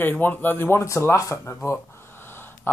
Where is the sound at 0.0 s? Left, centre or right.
Left.